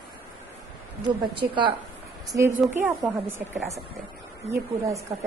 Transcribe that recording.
जो बच्चे का स्लीव्स होगी आप वहाँ भी सेट करा सकते हैं। ये पूरा इसका।